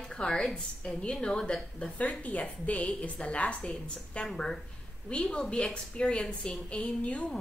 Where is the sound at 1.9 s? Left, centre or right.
Left; by 6.6 s centre.